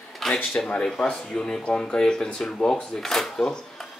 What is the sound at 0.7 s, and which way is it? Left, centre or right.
Speech, left.